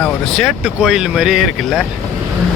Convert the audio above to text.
ஒரு சேட்டு கோயில் மாதிரியே இருக்குல்ல.